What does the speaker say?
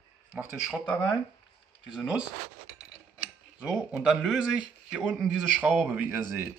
Mach den Schrott da rein, diese Nuss. So, und dann löse ich hier unten diese Schraube, wie ihr seht.